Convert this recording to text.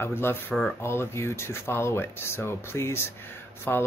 I would love for all of you to follow it. So please follow.